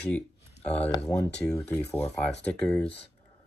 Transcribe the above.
There's 1, 2, 3, 4, 5 stickers.